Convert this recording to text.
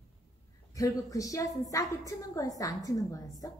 결국 그 씨앗은 싹이 트는 거였어, 안 트는 거였어?